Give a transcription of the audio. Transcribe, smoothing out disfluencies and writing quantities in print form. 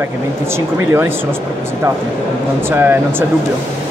Che 25 milioni sono spropositati, non c'è dubbio.